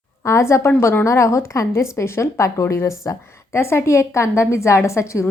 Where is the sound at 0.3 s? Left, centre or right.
Left.